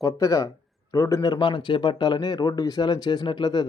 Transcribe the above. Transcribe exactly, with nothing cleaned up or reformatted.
కొత్తగా రోడ్డు నిర్మాణం చేపట్టాలని, రోడ్డు విశాలం చేసినట్లయితే.